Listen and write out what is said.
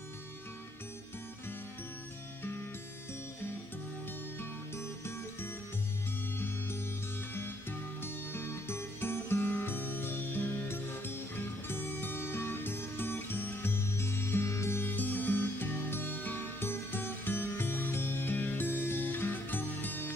(no speech)